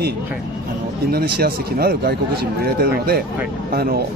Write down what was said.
インドネシア籍のある外国人も入れてるので、